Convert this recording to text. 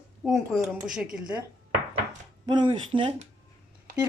Un koyuyorum bu şekilde. Bunun üstüne bir